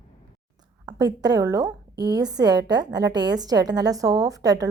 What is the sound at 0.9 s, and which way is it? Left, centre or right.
A woman's voice, centre.